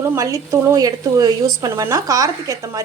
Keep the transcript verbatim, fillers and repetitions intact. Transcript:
மல்லித்தூளும் எடுத்து யூஸ் பண்ணுவேன்னா காரத்துக்கு ஏற்ற மாதிரி.